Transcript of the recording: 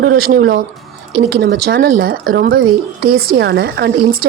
Roshini vlog. இன்றைக்கி நம்ம சேனலில் ரொம்பவே டேஸ்டியான அண்ட் இன்ஸ்டன்ட்.